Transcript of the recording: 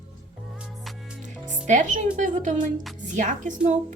Стержень виготовлений з якісного.